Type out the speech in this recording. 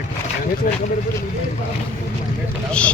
ખબર પડી.